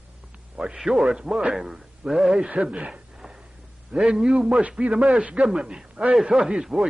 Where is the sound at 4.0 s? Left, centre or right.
Centre.